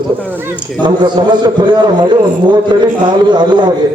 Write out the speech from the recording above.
ನಮ್ಗೆ ಸಮಸ್ಯೆ ಪರಿಹಾರ ಮಾಡಿ ಒಂದು 30 ಅಡಿ ಕಾಲುವೆ ಅಗಲಾಗಿ.